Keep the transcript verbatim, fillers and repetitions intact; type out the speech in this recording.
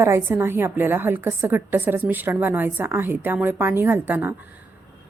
करायचं नाही आपल्याला, हलकंसं घट्टसरच मिश्रण बनवायचं आहे. त्यामुळे पाणी घालताना.